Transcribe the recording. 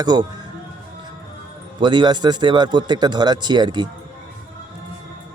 দেখো প্রদীপ আস্তে আস্তে এবার প্রত্যেকটা ধরাচ্ছি আর কি।